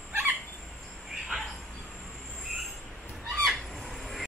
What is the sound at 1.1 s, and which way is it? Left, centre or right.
Dog, centre.